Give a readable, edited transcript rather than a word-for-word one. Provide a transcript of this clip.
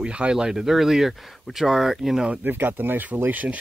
We highlighted earlier, which are, you know, they've got the nice relationship.